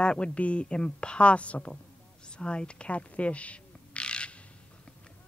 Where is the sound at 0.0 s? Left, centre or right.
Left.